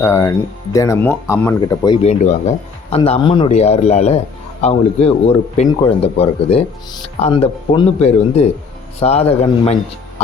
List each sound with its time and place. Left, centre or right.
0.0 s speech: centre